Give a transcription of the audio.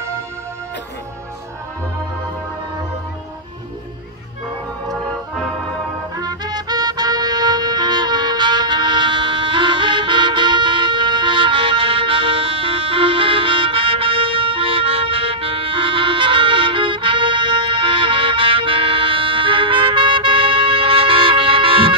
(no speech)